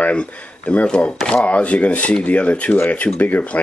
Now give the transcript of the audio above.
The Miracle Paws, you're going to see the other two. I got two bigger plants.